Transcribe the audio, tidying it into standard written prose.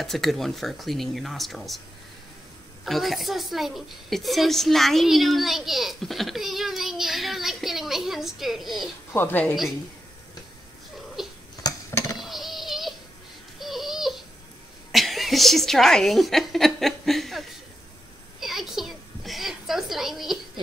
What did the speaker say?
That's a good one for cleaning your nostrils. Oh, it's so slimy. It's so slimy. I don't like it. I don't like it. I don't like getting my hands dirty. Poor baby. She's trying. Okay. I can't. It's so slimy.